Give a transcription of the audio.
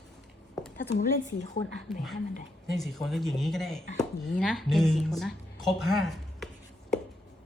ถ้าสมมติเล่นสี่คนอะแบ่งให้มันได้ เล่นสี่คนก็อย่างนี้ก็ได้ อ่ะอย่างนี้นะเล่นสี่คนนะ ครบห้า